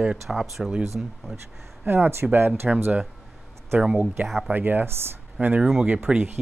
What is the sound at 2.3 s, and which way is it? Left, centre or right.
Speech, right.